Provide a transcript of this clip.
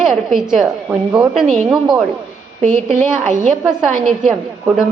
അർപ്പിച്ച് മുൻപോട്ട് നീങ്ങുമ്പോൾ വീട്ടിലെ അയ്യപ്പ സാന്നിധ്യം.